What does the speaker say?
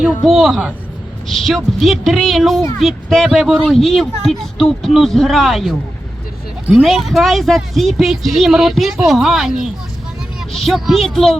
Бога, щоб відринув від тебе ворогів підступну зграю. Нехай заціпить їм роти погані, що підло.